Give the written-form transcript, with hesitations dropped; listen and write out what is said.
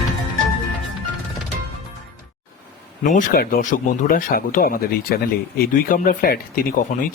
নমস্কার দর্শক বন্ধুরা, স্বাগত আমাদের এই চ্যানেলে। এই দুই কামরা ফ্ল্যাট তিনি কখনোই